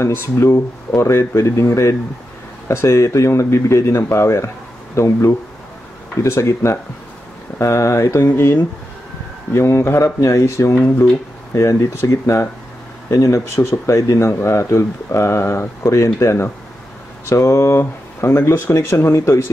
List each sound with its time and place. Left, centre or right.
0.0 s speech: left